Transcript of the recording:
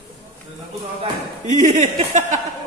Iya.